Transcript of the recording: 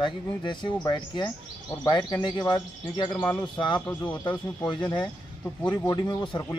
ताकि क्योंकि जैसे वो बाइट किया है और बाइट करने के बाद, क्योंकि अगर मान लो सांप जो होता है उसमें पॉइजन है तो पूरी बॉडी में वो सर्कुलेट।